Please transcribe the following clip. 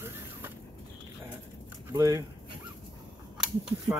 Blue.